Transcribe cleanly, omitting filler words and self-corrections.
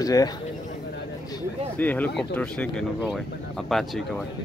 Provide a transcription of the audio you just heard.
ꯁꯤ helicopter se ꯀꯩꯅꯣ ꯀꯧꯋꯦ, Apache ꯀꯧꯋꯦ꯫